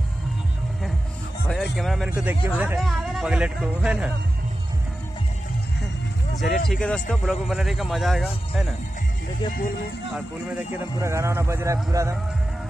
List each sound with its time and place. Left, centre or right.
1.5 s speech: centre
6.4 s speech: left
6.7 s speech: centre
10.1 s a man's voice: centre